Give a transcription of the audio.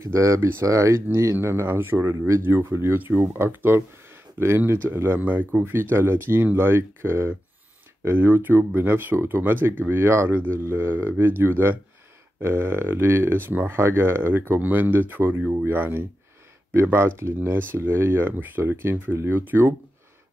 ده بيساعدني ان أنا انشر الفيديو في اليوتيوب أكتر، لأن لما يكون في 30 like اليوتيوب بنفسه اوتوماتيك بيعرض الفيديو ده ليه اسمه حاجة recommended for you، يعني بيبعت للناس اللي هي مشتركين في اليوتيوب.